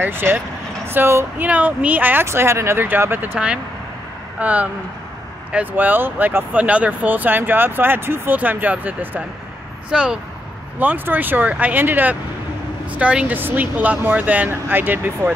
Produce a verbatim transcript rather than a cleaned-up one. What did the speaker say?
Shift. So, you know, me, I actually had another job at the time, um, as well, like a, another full-time job. So I had two full-time jobs at this time. So long story short, I ended up starting to sleep a lot more than I did before.